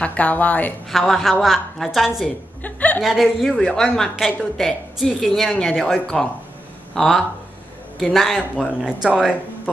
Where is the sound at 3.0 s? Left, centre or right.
Centre.